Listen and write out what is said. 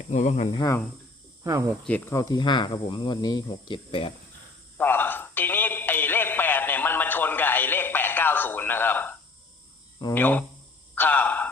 งวดว่าหัน5 5 6 7เข้าที่5ครับผมงวดนี้678 ครับทีนี้ไอ้เลข8เนี่ยมันมาชนกับไอ้เลข890นะครับ อ๋อ เดี๋ยว ครับ